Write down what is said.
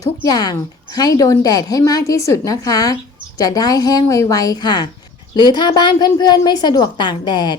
ทุกอย่างให้โดนแดดให้มากที่สุดนะคะ จะได้แห้งไวๆค่ะ หรือถ้าบ้านเพื่อนๆไม่สะดวกตากแดด